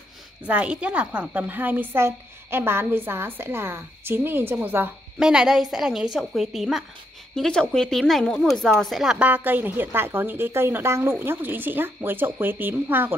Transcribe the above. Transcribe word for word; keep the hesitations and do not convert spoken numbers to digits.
Dài ít nhất là khoảng tầm hai mươi xăng ti mét. Em bán với giá sẽ là chín mươi nghìn cho một giò. Bên này đây sẽ là những cái chậu quế tím ạ. Những cái chậu quế tím này mỗi một giò sẽ là ba cây này. Hiện tại có những cái cây nó đang nụ nhá cô chú anh chị nhá. Một cái chậu quế tím hoa của